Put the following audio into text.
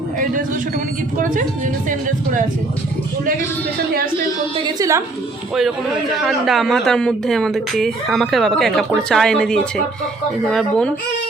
এই ড্রেসগুলো ছোটো মনি গিফট করেছে, জন্য সেম ড্রেস করে আছে। ওগুলো একটা special hair style করতে গেছিলাম, ওই রকম হয়েছে। ঠান্ডা মাথার মধ্যে আমাকে আর বাবাকে এক কাপ করে চা এনে দিয়েছে। এই যে আমার বোন।